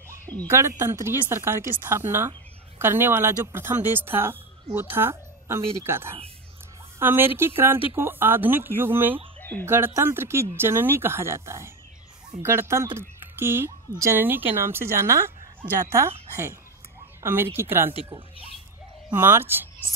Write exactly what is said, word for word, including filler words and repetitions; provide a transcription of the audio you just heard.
गणतंत्रीय सरकार की स्थापना करने वाला जो प्रथम देश था वो था अमेरिका था। अमेरिकी क्रांति को आधुनिक युग में गणतंत्र की जननी कहा जाता है। गणतंत्र की जननी के नाम से जाना जाता है अमेरिकी क्रांति को। मार्च।